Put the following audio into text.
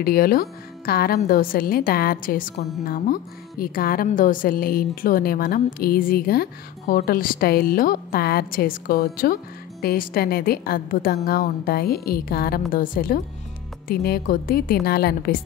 వీడియోలో కారం దోశల్ని తయారు చేసుకుంటున్నాము. ఈ కారం దోశల్ని ఇంట్లోనే మనం ఈజీగా హోటల్ స్టైల్లో తయారు చేసుకోవచ్చు. టేస్ట్ అనేది అద్భుతంగా ఉంటాయి. ఈ కారం దోశలు తినే కొద్దీ తినాలనిపిస్తుంది.